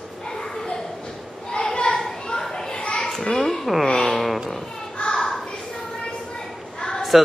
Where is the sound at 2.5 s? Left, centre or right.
Left.